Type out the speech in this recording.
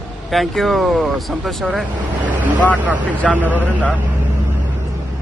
Thank you Santosh ಅವರೇ. ತುಂಬ traffic jam ಇರೋದ್ರಿಂದ.